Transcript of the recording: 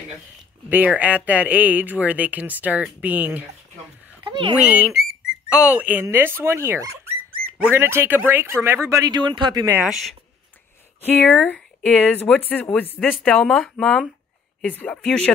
They are at that age where they can start being weaned. Oh, in this one here. We're going to take a break from everybody doing puppy mash. Here is, what's this? Was this Thelma, Mom? His fuchsia.